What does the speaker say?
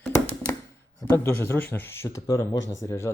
А так дуже зручно, що тепер можна заряджати.